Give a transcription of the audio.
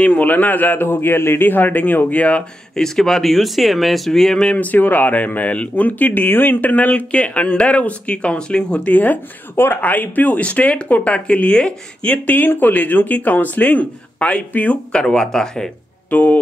मौलाना आज़ाद हो गया, lady Hardinge हो गया, इसके बाद UCMS, VMMC और RML, उनकी DU internal के अंडर उसकी काउंसलिंग होती है। और IPU state quota के लिए ये तीन कॉलेजों की काउंसलिंग IPU करवाता है। तो